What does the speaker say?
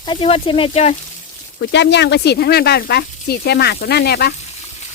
ถ้าสิฮดใช่ไหมจอย ผู้จับย่างไปสีดทั้งนั้นไปไปสีดใช่หมากตัวนั้นแน่ปะ